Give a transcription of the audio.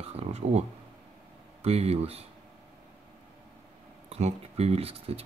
Хорошая. О, появилась. Кнопки появились, кстати.